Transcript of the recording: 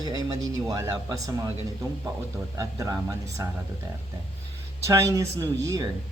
Ay maniniwala pa sa mga ganitong pautot at drama ni Sara Duterte. Chinese New Year.